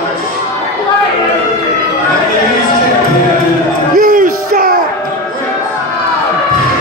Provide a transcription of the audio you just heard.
You suck!